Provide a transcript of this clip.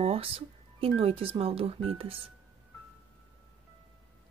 Remorso e noites mal dormidas.